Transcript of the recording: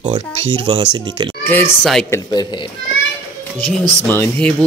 और फिर वहाँ से निकल कर साइकिल पर है। ये उस्मान है, वो।